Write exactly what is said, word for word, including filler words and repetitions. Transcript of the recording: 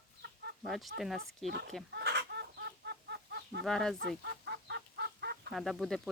Бачите, наскільки? Два рази. Треба буде.